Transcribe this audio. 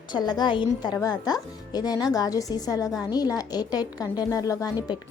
చల్లగా అయిన తర్వాత ఏదైనా గాజు సీసాలో కానీ ఇలా ఎయిర్ టైట్ కంటైనర్లో కానీ.